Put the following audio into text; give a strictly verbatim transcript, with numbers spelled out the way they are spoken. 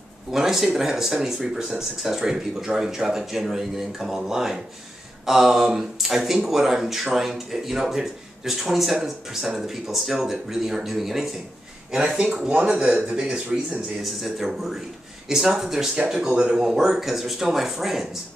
When I say that I have a seventy-three percent success rate of people driving traffic, generating an income online, um, I think what I'm trying to, you know, there's, there's twenty-seven percent of the people still that really aren't doing anything. And I think one of the, the biggest reasons is, is that they're worried. It's not that they're skeptical that it won't work, 'cause they're still my friends.